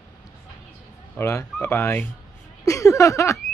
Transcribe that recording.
好啦，拜拜。